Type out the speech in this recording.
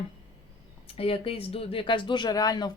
якась дуже реально.